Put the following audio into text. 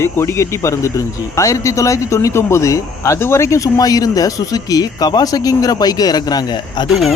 கொடி கட்டி பறந்துட்டு இருந்துச்சு. 1999 அது வரைக்கும் சும்மா இருந்த சுசுகி கவாசகிங்கிற பைக்கை இறக்குறாங்க. அதுவும்